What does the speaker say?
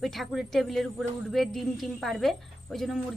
ওই ঠাকুরের টেবিলের উপরে উঠবে, ডিম টিম পারবে, ওই জন্য।